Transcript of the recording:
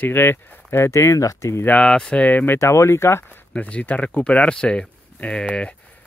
Sigue teniendo actividad metabólica, necesita recuperarse.